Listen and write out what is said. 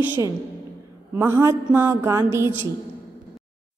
Mahatma Gandhiji.